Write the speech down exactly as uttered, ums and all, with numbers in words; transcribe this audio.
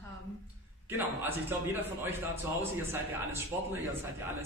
Haben. Genau, also ich glaube, jeder von euch da zu Hause, ihr seid ja alles Sportler, ihr seid ja alles